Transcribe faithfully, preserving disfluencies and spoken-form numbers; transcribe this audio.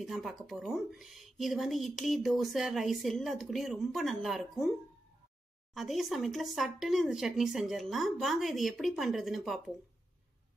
தான் பார்க்க போகிறோம். இது வந்து இட்லி, தோசை, ரைஸ் எல்லாத்துக்குமே ரொம்ப நல்லாயிருக்கும். அதே சமயத்தில் சட்டுன்னு இந்த சட்னி செஞ்சிடலாம். வாங்க இது எப்படி பண்ணுறதுன்னு பார்ப்போம்.